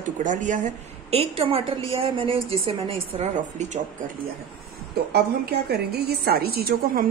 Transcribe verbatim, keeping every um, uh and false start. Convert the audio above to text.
टुकड़ा लिया है, एक टमाटर लिया है मैंने, जिसे मैंने इस तरह रफली चॉप कर लिया है। तो अब हम क्या करेंगे, ये सारी चीजों को हम।